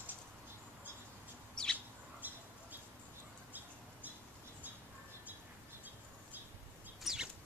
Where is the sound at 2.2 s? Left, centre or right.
Right.